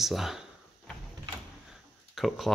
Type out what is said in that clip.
Coat closet.